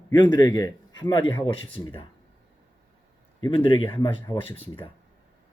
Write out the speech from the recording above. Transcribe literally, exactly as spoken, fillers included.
유형들에게 한마디 하고 싶습니다. 이분들에게 한마디 하고 싶습니다.